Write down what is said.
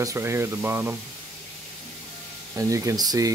Right here at the bottom, and you can see